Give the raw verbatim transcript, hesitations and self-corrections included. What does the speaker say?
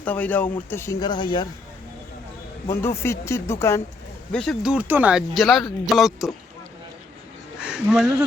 বাইরা ও মুহূর্তে সিঙ্গারা খাইয়ার। বন্ধু, ফিচ্চির দোকান বেশি দূর তো না, জেলার জেলা তো।